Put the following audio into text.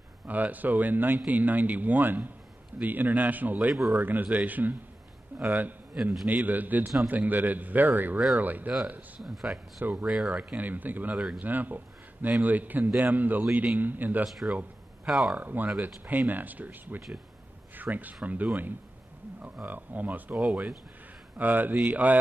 So in 1991, the International Labor Organization in Geneva did something that it very rarely does. In fact, so rare I can't even think of another example. Namely, it condemned the leading industrial power, one of its paymasters, which it shrinks from doing almost always. The